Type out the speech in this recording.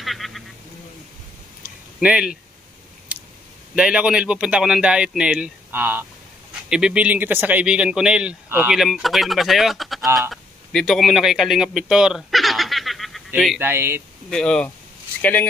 Nel, dahil ako, Nel, pupunta ako ng diet, Nel. Ibibiling kita sa kaibigan ko, Nel. Okay lang ba sa'yo? Dito ko muna kay Kalingap Victor. Diet. Oh. Si Kalingap.